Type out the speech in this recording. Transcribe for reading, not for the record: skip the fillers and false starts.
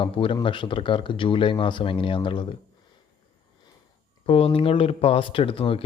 പൂരം നക്ഷത്രക്കാർക്ക് ജൂലൈ മാസം എങ്ങനെയാണെന്നുള്ളത്. ഇപ്പോൾ നിങ്ങളുടെ ഒരു പാസ്റ്റ് എടുത്ത് നോക്കി.